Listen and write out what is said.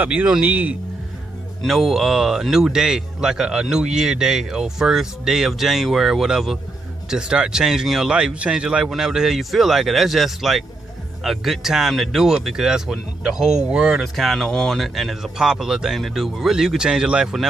You don't need no new day, like a new year day or first day of January or whatever, to start changing your life. You change your life whenever the hell you feel like it. That's just like a good time to do it because that's when the whole world is kind of on it and it's a popular thing to do. But really, you can change your life whenever.